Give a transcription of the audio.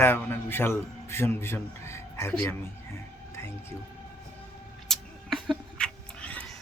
মানে বিশাল, ভীষণ ভীষণ হ্যাপি আমি। হ্যাঁ, thank you.